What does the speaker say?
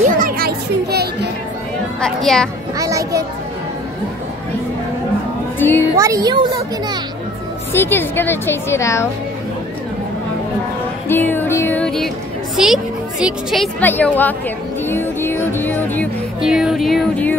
Do you like ice cream cake? Yeah. I like it. Do you? What are you looking at? Seek is gonna chase you now. Do do do. Seek chase, but you're walking. Do do do do do do do.